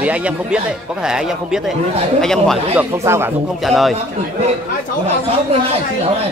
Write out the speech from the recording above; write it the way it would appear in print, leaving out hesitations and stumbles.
Vì anh em không biết đấy, có thể anh em không biết đấy, anh em hỏi cũng được, không sao cả, Dũng không trả lời. 62.